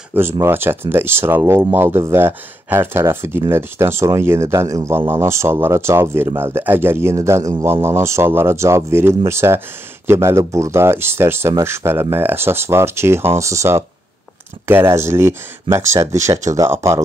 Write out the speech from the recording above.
Öz müraciətində israrlı olmalıdır və hər tərəfi dinlədikdən sonra yenidən ünvanlanan suallara cavab verməlidir. Əgər yenidən ünvanlanan suallara cavab verilmirsə, deməli burada istər-istəməz şübhələnməyə əsas var ki, hansısa qərəzli, məqsədli şəkildə aparılır.